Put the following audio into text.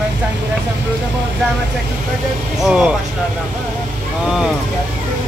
Sən görəsən burada bu zəhmət çəkib becərdi şu ağaclardan. Ha.